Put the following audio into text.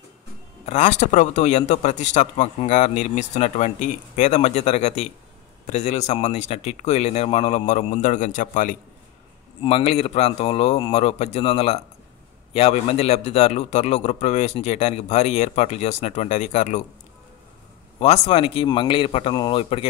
రాష్ట్ర ప్రభుత్వం ఎంతో ప్రతిష్టాత్మకంగా నిర్మిస్తున్నటువంటి పేద మధ్యతరగతి ప్రజలకు సంబంధించిన టిడ్కో ఇళ్ల నిర్మాణంలో మరో ముందడుగని చెప్పాలి. మంగళగిరి ప్రాంతంలో మరో 1850 మంది లబ్ధిదారులు త్వరలో గృహప్రవేశం చేయడానికి భారీ ఏర్పాట్లు చేస్తున్నటువంటి అధికారులు. వాస్తవానికి మంగళగిరి పట్టణంలో ఇప్పటికే